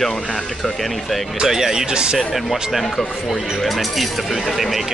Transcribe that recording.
Don't have to cook anything. So yeah, you just sit and watch them cook for you and then eat the food that they make.